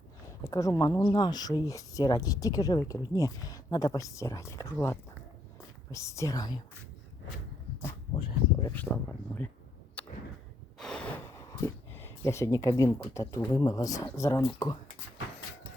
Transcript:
Я кажу: "Ма, ну нащо їх стирати? Їх тільки вже викинуть". "Ні, треба постирати". Я кажу: "Ладно, постираю". О, уже пішла в ванну. Оля. Я сьогодні кабінку тату вимила зранку.